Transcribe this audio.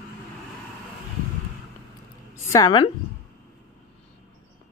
7.